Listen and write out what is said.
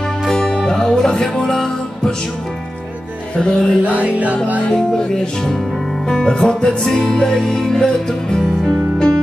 תארו לכם עולם פשוט, חדר ללילה, בית בגשם, ריחות עצים לאים ותות.